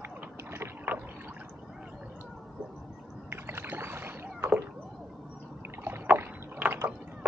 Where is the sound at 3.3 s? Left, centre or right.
Right.